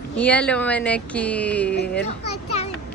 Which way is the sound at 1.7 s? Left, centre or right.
Left.